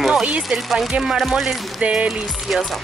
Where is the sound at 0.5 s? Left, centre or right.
Centre.